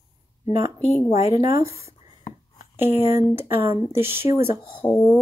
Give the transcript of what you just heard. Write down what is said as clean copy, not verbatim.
not being wide enough, and the shoe as a whole.